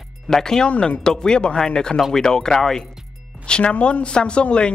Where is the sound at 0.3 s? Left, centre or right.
Centre.